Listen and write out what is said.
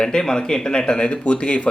అంటే మనకి ఇంటర్నెట్ అనేది పూర్తిగా ఈ